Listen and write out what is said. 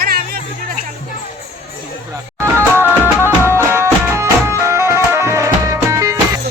আমিও ভিডিওটা চালু করি।